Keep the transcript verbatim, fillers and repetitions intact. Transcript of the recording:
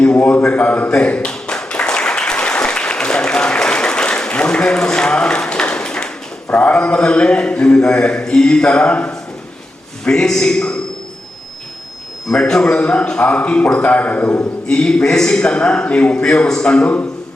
ನೀವು ಓದಬೇಕಾಗುತ್ತೆ. ಗೊತ್ತಾಯ್ತಾ? ಮುಂದೆನೂ ಸಹ ಪ್ರಾರಂಭದಲ್ಲೇ ನಿಮಗೆ ಈ ಥರ ಬೇಸಿಕ್ ಮೆಟ್ಲುಗಳನ್ನು ಹಾಕಿ ಕೊಡ್ತಾ ಇರೋದು. ಈ ಬೇಸಿಕ್ಕನ್ನು ನೀವು ಉಪಯೋಗಿಸ್ಕೊಂಡು.